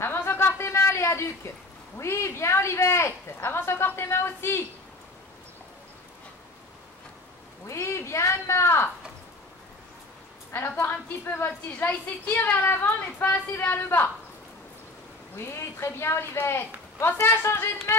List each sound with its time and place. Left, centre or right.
0.0 s a sound: left
2.0 s speech: left
7.6 s speech: left
10.5 s a woman's voice: left
15.3 s speech: left